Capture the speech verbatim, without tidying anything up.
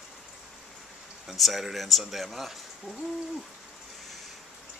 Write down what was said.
And Saturday and Sunday I'm off. Woohoo!